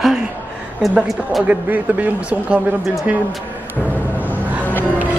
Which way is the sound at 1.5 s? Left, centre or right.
Right.